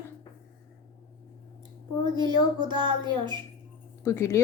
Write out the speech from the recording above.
Bu gülüyor, bu da ağlıyor. Bu gülüyor.